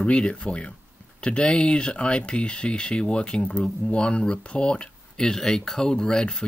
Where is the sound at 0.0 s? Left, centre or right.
Left.